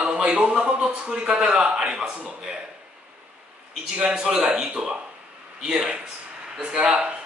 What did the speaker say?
いろんな本当作り方がありますので、一概にそれがいいとは言えないです。ですから。